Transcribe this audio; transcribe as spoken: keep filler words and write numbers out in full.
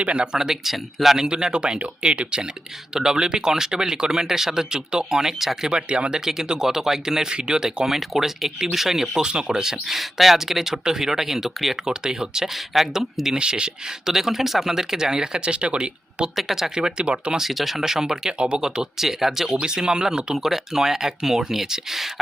দিবেন। আপনারা দেখছেন learning Duniya two point YouTube channel. তো ডব্লিউপি কনস্টেবল রিক্রুটমেন্টের সাথে যুক্ত অনেক চাকরি প্রার্থী আমাদেরকে কিন্তু গত কয়েকদিনের ভিডিওতে কমেন্ট করে একটি বিষয় নিয়ে প্রশ্ন করেছেন, তাই আজকের এই ছোট্ট ভিডিওটা কিন্তু ক্রিয়েট করতেই হচ্ছে একদম দিনের শেষে। তো দেখুন ফ্রেন্ডস, আপনাদেরকে জানিয়ে রাখার চেষ্টা করি, প্রত্যেকটা চাকরি প্রার্থী বর্তমান সিচুয়েশনটা সম্পর্কে অবগত যে রাজ্যে ওবিসি মামলা নতুন করে নয়া এক মোড় নিয়েছে।